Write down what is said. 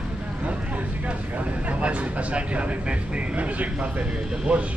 Θα βάζεις το τασάκι να μην πέφτει.